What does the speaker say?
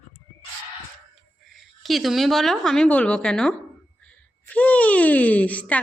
কি তুমি বলো, আমি বলবো কেন? ফিশ।